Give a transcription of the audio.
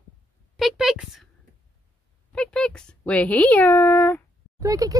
Pig, pigs. Pig, pigs. We're here. Do I get